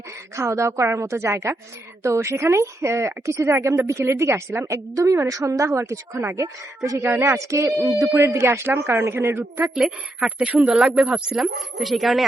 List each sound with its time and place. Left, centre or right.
0.3 s a woman's voice: right
6.3 s a woman's voice: right
7.0 s a woman's voice: right
7.8 s speech: right
8.1 s a woman's voice: right
9.6 s a woman's voice: centre
10.2 s speech: centre
10.7 s a woman's voice: centre